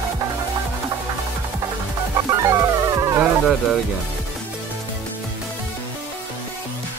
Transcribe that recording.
And I died again.